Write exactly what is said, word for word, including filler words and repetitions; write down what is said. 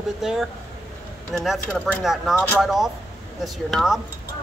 Bit there, and then that's gonna bring that knob right off. This is your knob.